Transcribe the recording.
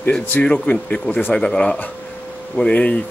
で、16で肯定されたから、ここで A